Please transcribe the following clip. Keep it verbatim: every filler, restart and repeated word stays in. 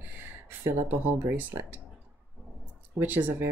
fill up a whole bracelet, which is a very